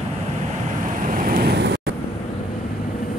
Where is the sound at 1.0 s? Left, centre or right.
Right.